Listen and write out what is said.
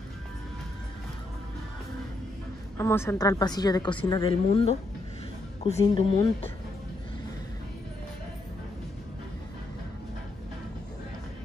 Vamos a entrar al pasillo de cocina del mundo. Cuisine du Monde.